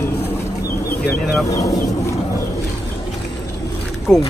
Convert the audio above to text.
เหยื่อนี่นะครับ กุ้ง